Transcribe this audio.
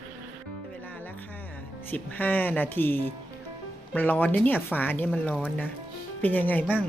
เวลาแล้วค่ะ 15 นาที มันร้อนนะเนี่ยฝาเนี่ยมันร้อนนะ เป็นยังไงบ้าง